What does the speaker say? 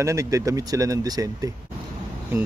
Sana nagdadamit sila ng desente.